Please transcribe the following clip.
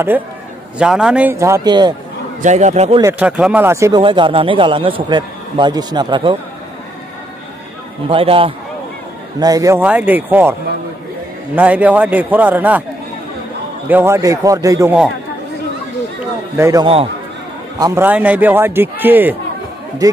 जानानै जाहाथे जायगाफ्राखौ लेथ्रा खालामालासे बेवहाय गारनानै गालाङो चक्लेट बायदिसिनाफ्राखौ। ओमफ्राय दा नैबेयावहाय दैखर, नैबेयावहाय दैखर आरोना, बेवहाय दैखर दै दङ, दै दङ। ओमफ्राय नैबेयावहाय दिखि।